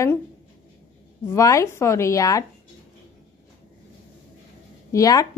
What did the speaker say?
Y for yacht. Yacht.